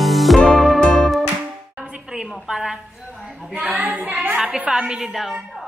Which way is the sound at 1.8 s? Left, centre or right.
Centre.